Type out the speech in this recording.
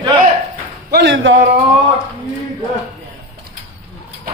बलिदारा की जय।